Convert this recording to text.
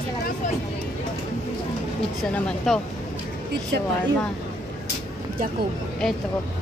Pizza naman to. Pizza Shawarma. Jacob. Eto.